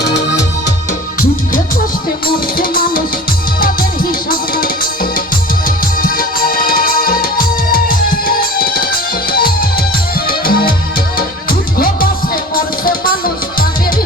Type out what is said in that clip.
দুঃখে কষ্টে মরছে মানুষ, তাদের হিসাব নাই। দুঃখ কষ্টে মরছে মানুষ, তাদের।